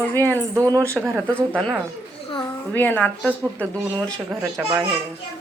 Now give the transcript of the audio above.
विहान 2 वर्ष घरातच होता ना? विहान आत्ताच फक्त 2 वर्ष घराच्या बाहेर आहे.